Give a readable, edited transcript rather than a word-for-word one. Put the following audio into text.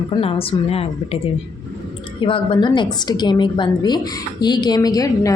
ಅಂದ್ಕೊಂಡು ನಾವು ಸುಮ್ಮನೆ ಆಗಿಬಿಟ್ಟಿದ್ದೀವಿ. ಇವಾಗ ಬಂದು ನೆಕ್ಸ್ಟ್ ಗೇಮಿಗೆ ಬಂದ್ವಿ. ಈ ಗೇಮಿಗೆ.